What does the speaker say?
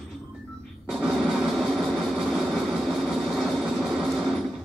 (no speech)